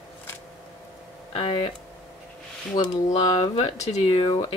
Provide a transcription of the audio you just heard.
I would love to do a